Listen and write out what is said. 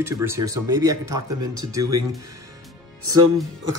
YouTubers here, so maybe I could talk them into doing some